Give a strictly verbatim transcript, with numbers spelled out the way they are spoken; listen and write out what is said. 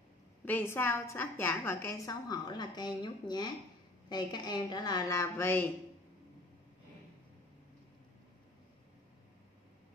Vì sao tác giả gọi cây xấu hổ là cây nhút nhát? Thì các em trả lời là vì.